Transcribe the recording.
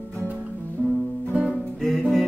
De.